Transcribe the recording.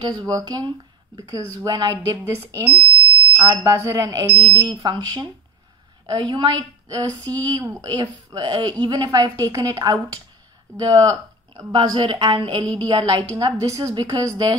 It is working because when I dip this in, our buzzer and LED function. You might see if even if I've taken it out, the buzzer and LED are lighting up. This is because there's